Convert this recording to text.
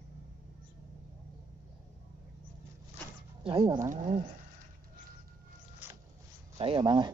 Sảy rồi bạn ơi. Sảy rồi bạn ơi.